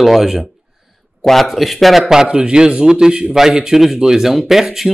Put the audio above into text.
Loja. Espera 4 dias úteis, vai e retira os dois. É um pertinho.